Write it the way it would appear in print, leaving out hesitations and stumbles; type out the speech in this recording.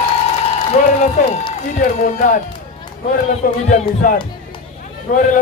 No relason i di irmandadi, no relason i di amizadi, no relason.